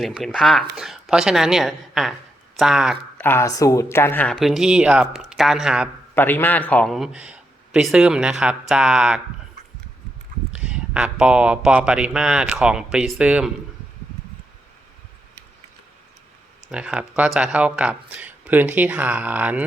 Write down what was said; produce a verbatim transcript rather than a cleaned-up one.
ลี่ยมผืนผ้า เพราะฉะนั้นเนี่ย จากสูตรการหาพื้นที่การหาปริมาตรของ ปริซึมนะครับ จาก ปปปริมาตรของปริซึม นะครับ ก็จะเท่ากับพื้นที่ฐาน